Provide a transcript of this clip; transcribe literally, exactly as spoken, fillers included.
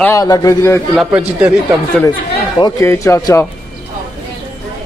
A, la grădină, la prăjitărit, am înțeles. Ok, ceau, ceau.